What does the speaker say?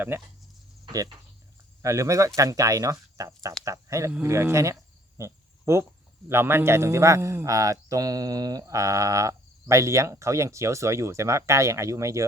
แบบเนี้ย เด็ด หรือไม่ก็กรรไกรเนาะตัดตัดตัดให้เหลือแค่เนี้ยนี่ปุ๊บเรามั่นใจตรงที่ว่า ตรง ใบเลี้ยงเขายังเขียวสวยอยู่แต่ว่ากล้ายังอายุไม่เยอะ